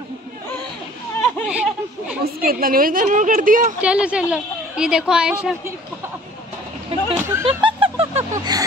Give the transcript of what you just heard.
उसके इतना नहीं कर दिया। चलो चलो, ये देखो आयशा।